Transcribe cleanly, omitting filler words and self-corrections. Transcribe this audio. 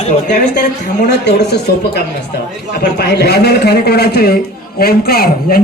त्यावेळेस त्याला थांबवणं तेवढंसं सोपं काम नसतं. आपण पाहिलं. बादल खारेकवाडाचे ओमकार.